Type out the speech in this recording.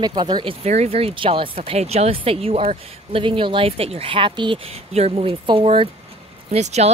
Brother is very, very jealous, okay? Jealous that you are living your life, that you're happy, you're moving forward. This jealous